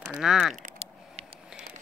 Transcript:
Kanan.